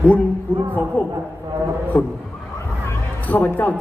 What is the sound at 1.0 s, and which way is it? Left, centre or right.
A man's voice, left.